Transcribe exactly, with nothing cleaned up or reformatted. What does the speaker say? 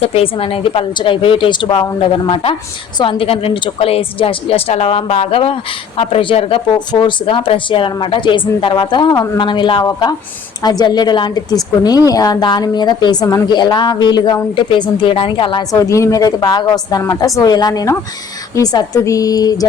పేసం అనేది పలచగా అయిపోయి టేస్ట్ బాగుండదు అనమాట. సో అందుకని రెండు చుక్కలు వేసి జస్ట్ జస్ట్ అలా బాగా ఆ ప్రెషర్గా ఫోర్స్గా ప్రెస్ చేయాలన్నమాట. చేసిన తర్వాత మనం ఇలా ఒక జల్లెడ లాంటిది తీసుకొని దాని మీద పేసం మనకి ఎలా వీలుగా ఉంటే పేసం తీయడానికి అలా. సో దీని మీద అయితే బాగా వస్తుంది అనమాట. సో ఇలా నేను ఈ సత్తుది.